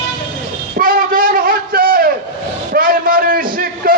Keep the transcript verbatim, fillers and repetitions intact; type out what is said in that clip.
প্রয়োজন হচ্ছে প্রাইমারি শিক্ষা।